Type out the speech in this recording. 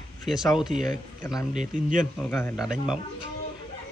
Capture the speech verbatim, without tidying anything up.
Phía sau thì cái này để tự nhiên, còn cái đã đánh bóng.